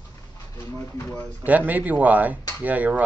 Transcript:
That might be why it's not. That may be why. Yeah, you're right.